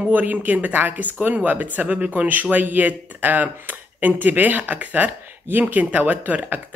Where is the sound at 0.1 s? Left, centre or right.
Right.